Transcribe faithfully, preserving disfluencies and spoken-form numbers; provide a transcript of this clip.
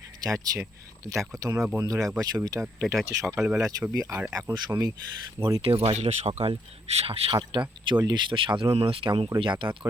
যাচ্ছে। তো দেখো তোমরা বন্ধুরা একবার ছবিটা, এটা হচ্ছে সকালবেলার ছবি। আর এখন শ্রমিক ঘড়িতে বাজলো সকাল সাতটা চল্লিশ। তো সাধারণ মানুষ কেমন করে যাতায়াত করে।